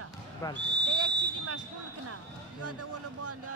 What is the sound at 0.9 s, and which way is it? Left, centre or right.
Speech, right.